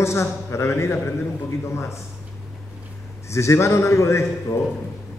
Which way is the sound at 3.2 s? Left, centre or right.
Left.